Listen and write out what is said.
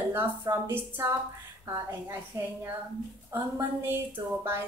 A lot from this job, and I can earn money to buy.